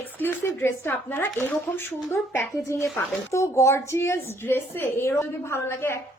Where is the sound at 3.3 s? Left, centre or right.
Left.